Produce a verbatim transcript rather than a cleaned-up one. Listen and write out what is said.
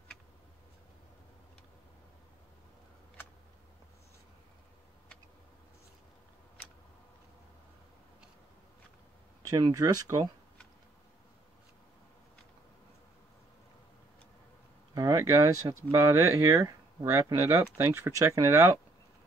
Jim Driscoll. Alright guys, that's about it here. Wrapping it up. Thanks for checking it out.